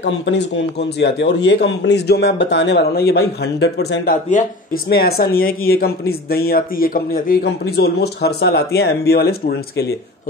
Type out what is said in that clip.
Companies कौन कौन सी आती है। और ये कंपनीज जो मैं बताने वाला हूँ ना, ये भाई 100% आती है। इसमें ऐसा नहीं है कि ये कंपनीज नहीं आती, ये कंपनीज आती है। ये कंपनीज ऑलमोस्ट हर साल आती है एमबीए वाले स्टूडेंट्स के लिए। तो